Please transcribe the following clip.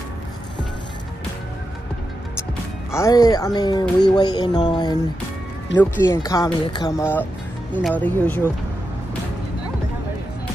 I mean, we waiting on Nuki and Kami to come up. You know, the usual.